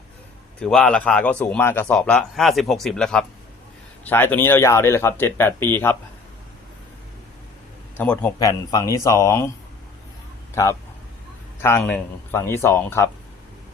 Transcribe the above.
ถือว่าราคาก็สูงมากกระสอบละ50-60แล้วครับ ใช้ตัวนี้ยาวๆได้เลยครับ7-8 ปีครับ ทั้งหมด 6 แผ่นฝั่งนี้2ครับ ข้างหนึ่งฝั่งนี้2ครับ